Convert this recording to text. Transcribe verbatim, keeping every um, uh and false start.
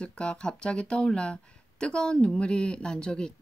을까 갑자기 떠올라 뜨거운 눈물이 난 적이.